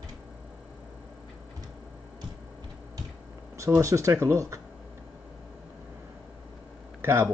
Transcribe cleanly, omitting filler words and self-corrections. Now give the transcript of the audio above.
So let's just take a look. Cowboys.